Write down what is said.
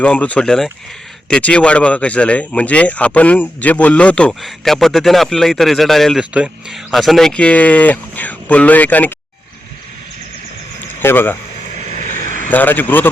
जीवामृत सोडलेलं आहे, त्याची वाढ बघा कशी झाली आहे. म्हणजे आपण जे बोललो होतो त्या पद्धतीने आपल्याला इथं रिझल्ट आलेला दिसतोय. असं नाही की बोललो एक आणि हे बघा झाडाची ग्रोथ.